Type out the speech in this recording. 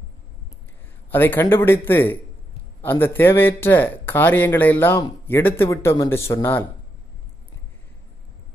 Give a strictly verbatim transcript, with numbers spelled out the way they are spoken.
அதை கண்டுபிடித்து அந்த தேவையற்ற காரியங்களை எல்லாம் எடுத்து விட்டோம் என்று சொன்னால்.